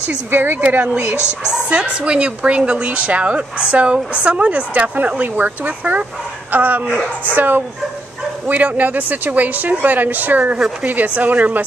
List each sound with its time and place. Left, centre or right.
0.3 s speech: right
1.7 s a woman's voice: right